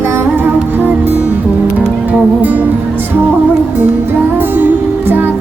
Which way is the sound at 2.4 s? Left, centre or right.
Right.